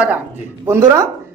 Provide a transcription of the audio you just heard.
টাকা। বন্ধুরা।